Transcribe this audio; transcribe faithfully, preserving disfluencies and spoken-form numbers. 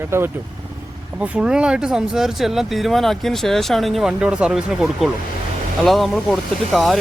കേട്ടേ പറ്റൂ. അപ്പോൾ ഫുള്ളായിട്ട് സംസാരിച്ച് എല്ലാം തീരുമാനമാക്കിയതിന് ശേഷമാണ് ഇനി വണ്ടി ഇവിടെ സർവീസിന് കൊടുക്കുള്ളൂ. അല്ലാതെ നമ്മൾ കൊടുത്തിട്ട് കാര്യം.